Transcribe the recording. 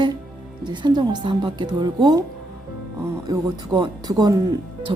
이제 산정호수 한 바퀴 돌고 요거 두 건.